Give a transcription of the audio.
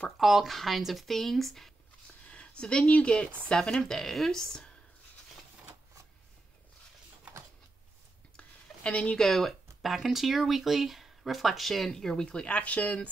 For all kinds of things. So then you get 7 of those. And then you go back into your weekly reflection, your weekly actions.